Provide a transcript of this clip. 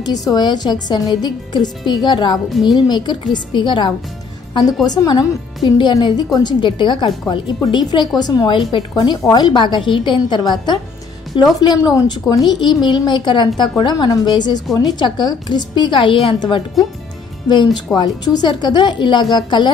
Soya chunks అనేది క్రిస్పీగా రావు, meal maker క్రిస్పీగా రావు. అందుకోసం మనం పిండి అనేది కొంచెం గట్టిగా కలుపుకోవాలి. ఇప్పుడు డీప్ ఫ్రై కోసం ఆయిల్ పెట్టుకొని ఆయిల్ బాగా హీట్ అయిన తర్వాత లో ఫ్లేమ్లో ఉంచుకొని ఈ మీల్ మేకర్ అంతా కూడా మనం వేసేసుకొని చక్కగా క్రిస్పీగా అయ్యేంత వరకు వేయించుకోవాలి. చూసారు కదా, ఇలాగా కలర్.